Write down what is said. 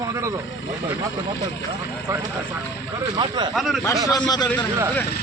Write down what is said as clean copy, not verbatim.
Master ಮಾತಾಡ್ತಾರೆ.